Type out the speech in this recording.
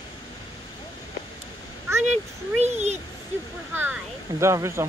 On a tree, it's super high. Да, виждам.